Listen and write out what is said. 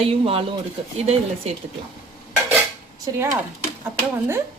வாலும் இருக்குது, இதை இதில் சேர்த்துக்கலாம். சரியா? அப்புறம் வந்து